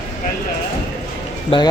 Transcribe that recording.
Belagavi.